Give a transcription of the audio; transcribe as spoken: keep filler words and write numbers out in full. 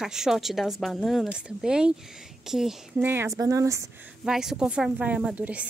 Caixote das bananas também, que, né, as bananas vai isso conforme vai amadurecer.